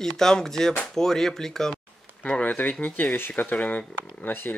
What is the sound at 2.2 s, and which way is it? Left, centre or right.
Speech, left.